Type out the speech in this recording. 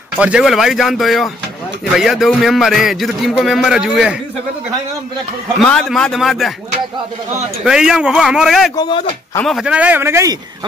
और जगह भाई जान तो हो ये भैया दो मेंबर हैं, जो तो टीम को मेंबर है जुए माद माद माद भैया हमको हमारे गए को तो हम फचना गए हमने गई।